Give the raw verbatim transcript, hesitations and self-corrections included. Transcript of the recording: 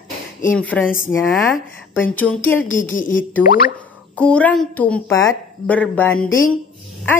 Inference-nya, pencungkil gigi itu kurang tumpat berbanding.